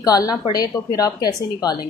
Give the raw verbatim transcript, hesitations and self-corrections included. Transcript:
निकालना पड़े तो फिर आप कैसे निकालेंगे।